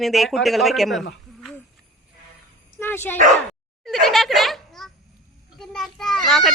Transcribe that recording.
ഇതേ കുട്ടികൾ വെക്കാൻ പോണു. എന്തിട്ടുണ്ടാക്കണേ? നോക്കട്ടെ.